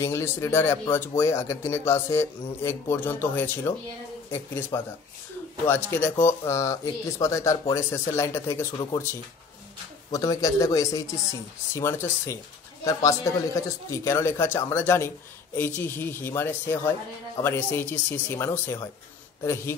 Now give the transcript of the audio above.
English reader approach বইয়ে আগের দিনের ক্লাসে 1 পর্যন্ত হয়েছিল, 31 পাতা। তো আজকে দেখো 31 পাতায় তারপরে শেষের লাইনটা থেকে শুরু করছি। প্রথমে কি আছে দেখো, SHC, C মানে হচ্ছে সে। তার পাশে দেখো লেখা আছে স্ত্রী। কেন লেখা আছে আমরা জানি, HE হি, হি মানে সে হয়, আবার SHC C মানেও সে হয়। তাহলে হি।